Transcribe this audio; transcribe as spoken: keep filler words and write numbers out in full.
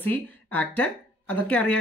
C Act. അതൊക്കെ അറിയാം.